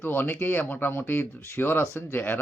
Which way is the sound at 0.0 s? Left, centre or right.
Left.